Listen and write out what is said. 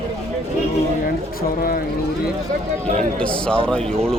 8,000 7.5. 8,000 7.